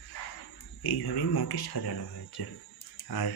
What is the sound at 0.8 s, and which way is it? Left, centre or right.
Speech, left.